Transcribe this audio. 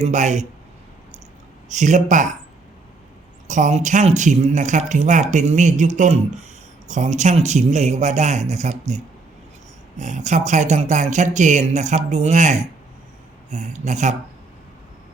ใบ ศิลปะ ของช่างขิมนะครับ ถือว่าเป็นมีดยุคต้น ของช่างขิมเลยก็ว่าได้นะครับเนี่ย ขับไข่ต่างๆชัดเจนนะครับ ดูง่าย นะครับ